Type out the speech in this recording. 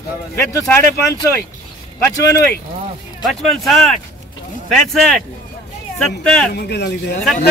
वे तो 550 भाई, 55 भाई, 55, 60, 65, 70, 70।